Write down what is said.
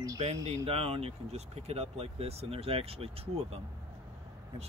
Bending down, you can just pick it up like this, and there's actually two of them. And